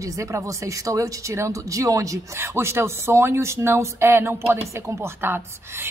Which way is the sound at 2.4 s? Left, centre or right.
Right.